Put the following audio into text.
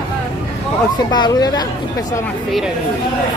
Esse barulho era aqui, pessoal na feira ali.